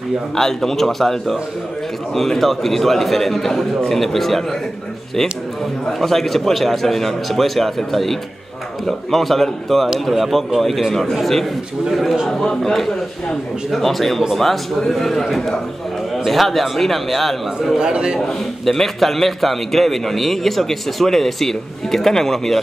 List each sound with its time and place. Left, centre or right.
0.4 s a man's voice: centre
5.9 s a man's voice: centre
17.7 s a man's voice: centre
18.7 s a man's voice: centre